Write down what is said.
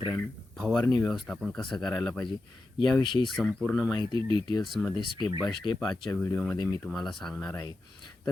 फवारणी व्यवस्थापन कसं करायला पाहिजे, याविषयी संपूर्ण माहिती डिटेल्समध्ये step by step आजच्या व्हिडिओमध्ये मी तुम्हाला सांगणार आहे. तर